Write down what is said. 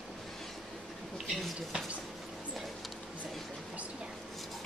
What you did first. Is that your very first? Yeah.